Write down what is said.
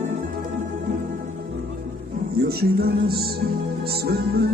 Još i danas sve.